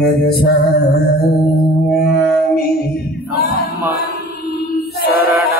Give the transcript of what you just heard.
गच्छामि।